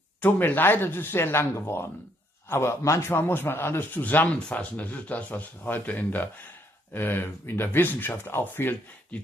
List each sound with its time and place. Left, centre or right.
0.2 s a man's voice: left
4.3 s a man's voice: centre; by 8.7 s left
9.1 s speech: centre